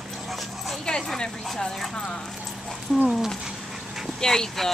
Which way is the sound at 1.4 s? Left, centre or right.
Centre.